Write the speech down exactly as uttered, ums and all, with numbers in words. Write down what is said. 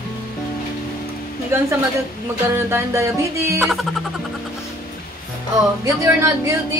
Hanggang sa mag magkaroon na tayong diabetes. Oh, guilty or not guilty?